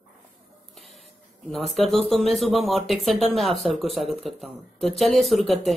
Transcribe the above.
नमस्कार दोस्तों, मैं शुभम और टेक सेंटर में आप सबको स्वागत करता हूं। तो चलिए शुरू करते हैं।